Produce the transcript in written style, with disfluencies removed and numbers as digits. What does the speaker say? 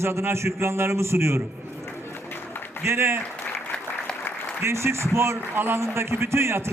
Adına şükranlarımı sunuyorum. Gene gençlik spor alanındaki bütün yatırım.